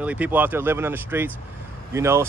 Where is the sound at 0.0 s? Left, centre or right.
Centre.